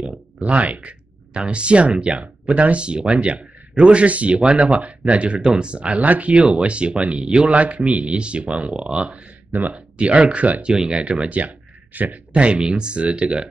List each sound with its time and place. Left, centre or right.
0.4 s speech: right